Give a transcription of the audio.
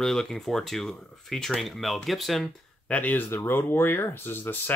Really looking forward to featuring Mel Gibson. That is The Road Warrior. This is the